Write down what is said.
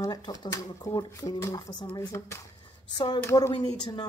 My laptop doesn't record anymore for some reason. So what do we need to know?